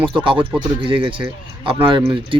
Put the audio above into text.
সমস্ত কাগজপত্র ভিজে গেছে, আপনার।